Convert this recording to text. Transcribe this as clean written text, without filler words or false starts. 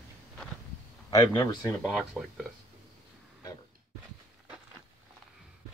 I have never seen a box like this, ever.